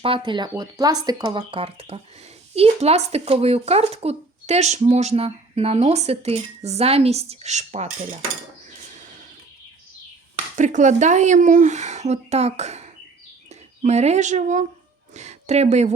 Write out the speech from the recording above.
Шпателя, от пластикова картка. І пластикову картку теж можна наносити замість шпателя. Прикладаємо отак мереживо. Треба його.